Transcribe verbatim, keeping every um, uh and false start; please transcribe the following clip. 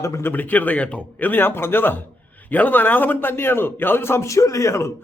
എന്ന് വിളിക്കരുത് കേട്ടോ എന്ന് ഞാൻ പറഞ്ഞതാ. ഇയാൾ നരാധമൻ തന്നെയാണ്, യാതൊരു സംശയമില്ല ഇയാള്.